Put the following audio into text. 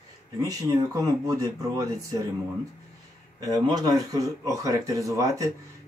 Приміщення, в якому буде проводитися ремонт, можна охарактеризувати.